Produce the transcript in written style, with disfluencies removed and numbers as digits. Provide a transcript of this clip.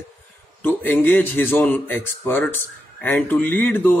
to engage his own experts and to lead those